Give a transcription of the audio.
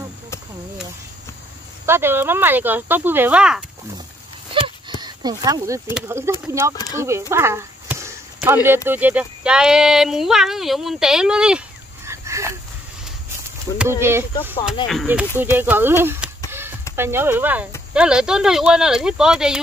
Có được mama thì có tôi bự về va. Thằng sáng của tôi chỉ có tôi nhau bự về va. Còn bây tôi chơi chạy mũ vàng nhiều muốn té luôn đi. Tôi chơi có bỏ này, tôi chơi có phải nhớ về va. Cho lấy tôn thôi quên nó lấy thiết bỏ thì.